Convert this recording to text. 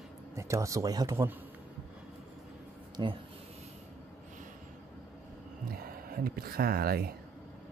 จอสวยครับทุกคน เนี่ย อันนี้เป็นค่าอะไร